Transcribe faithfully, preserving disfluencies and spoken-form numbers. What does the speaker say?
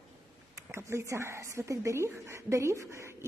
Каплиця святих дарів, дарів.